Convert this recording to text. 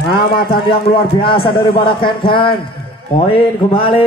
Pengamatan yang luar biasa daripada Ken Ken. Poin kembali.